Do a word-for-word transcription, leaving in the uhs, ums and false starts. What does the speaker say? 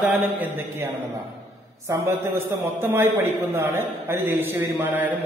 പ്രാധാന്യം എന്തൊക്കെയാണെന്നുള്ളതാണ്. സമ്പദ് വ്യവസ്ഥ മൊത്തമായി പഠിക്കുന്നതാണ്. അത് ദേശീയ വരുമാനമായാലും.